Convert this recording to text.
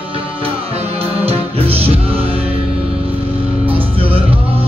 Your shine, I'll steal it all.